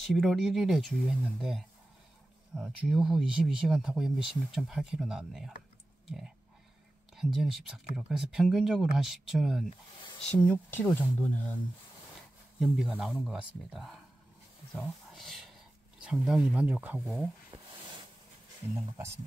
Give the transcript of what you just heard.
11월 1일에 주유했는데 주유 후 22시간 타고 연비 16.8km 나왔네요. 예. 현재는 14km. 그래서 평균적으로 한 저는 16km 정도는 연비가 나오는 것 같습니다. 그래서 상당히 만족하고 있는 것 같습니다.